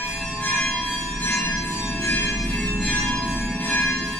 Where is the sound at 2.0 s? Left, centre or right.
Left.